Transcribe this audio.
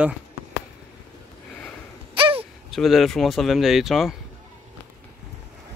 Ce vedere frumoasă avem de aici.